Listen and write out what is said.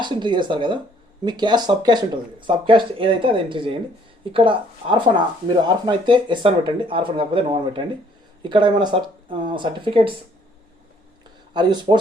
Entry చేస్తారు కదా, మీ caste sub caste ఉంటుంది. సబ్ క్యాస్ట్ ఏదైతే అది ఎంట్రీ చేయండి. ఇక్కడ ఆర్ఫనా, మీరు ఆర్ఫన్ అయితే ఎస్ అని పెట్టండి, ఆర్ఫన్ కాకపోతే నో అని పెట్టండి. ఇక్కడ ఏమైనా certificates are you sports.